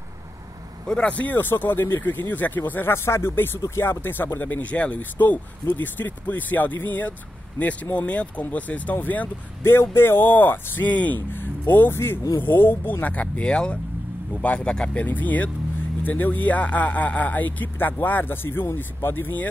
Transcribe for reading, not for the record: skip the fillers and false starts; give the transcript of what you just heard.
Oi Brasil, eu sou Claudemir Quick News e aqui você já sabe, o beiço do quiabo tem sabor da berinjela. Eu estou no Distrito Policial de Vinhedo, neste momento, como vocês estão vendo, deu BO, sim. Houve um roubo na capela, no bairro da Capela em Vinhedo, entendeu? E a equipe da Guarda Civil Municipal de Vinhedo